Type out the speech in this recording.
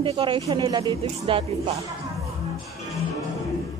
Decoration nila dito is dati pa.